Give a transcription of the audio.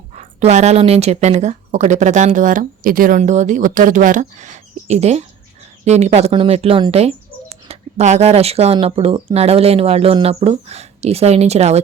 ద్వారాలు నేను చెప్పానుగా, ఒకటి ప్రధాన ద్వారం, ఇది రెండోది ఉత్తర ద్వారం. ఇదే. దీనికి 11 మెట్లు ఉంటాయి. బాగా రష్గా ఉన్నప్పుడు, నడవలేని వాళ్ళు ఉన్నప్పుడు ఈ సైడ్ నుంచి రావచ్చు.